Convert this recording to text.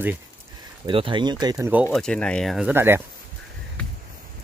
Gì? Bởi tôi thấy những cây thân gỗ ở trên này rất là đẹp.